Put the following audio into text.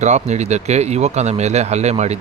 Drop ನೀಡಿದ್ದಕ್ಕೆ ಯುವಕನ ಮೇಲೆ ಹಲ್ಲೆ ಮಾಡಿದ್ದಾರೆ.